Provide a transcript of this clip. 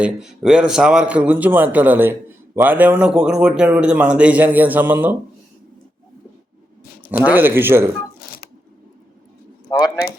వీర సావర్కర్ గురించి మాట్లాడాలి. వాడేమన్నా కుక్కను కొట్టినాడు కొడితే మన దేశానికి ఏం సంబంధం? అంతే కదా కిషోర్. ఎవరిని?